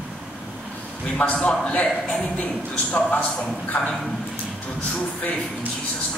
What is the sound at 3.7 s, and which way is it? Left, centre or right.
Speech, left.